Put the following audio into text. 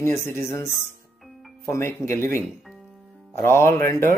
Senior citizens for making a living are all rendered.